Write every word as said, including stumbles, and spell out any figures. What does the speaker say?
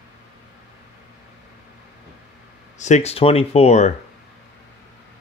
Six twenty-four.